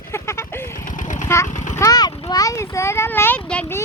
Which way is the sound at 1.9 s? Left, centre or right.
Left.